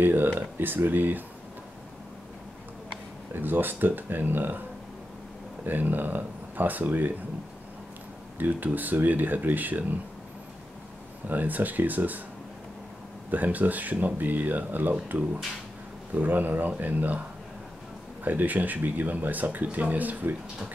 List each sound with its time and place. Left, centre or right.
0.0 s speech: right
3.3 s speech: right
5.7 s speech: right
8.4 s speech: right
11.2 s speech: right
13.3 s speech: right
18.2 s speech: right